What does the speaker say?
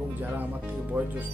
যারা আমার থেকে বয়োজ্যেষ্ঠ।